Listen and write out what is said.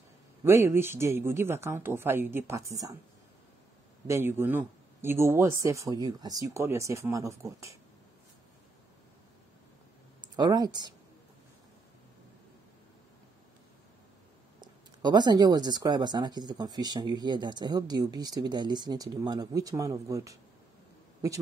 When you reach there, you go give account of how you dey partisan. Then you go know. You go worse safe for you as you call yourself man of God. All right. Obasanjo was described as an architect of confusion. You hear that? I hope the Obi stupid are listening to the man of which man of God? Which